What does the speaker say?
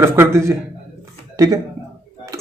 तरफ कर दीजिए, ठीक है।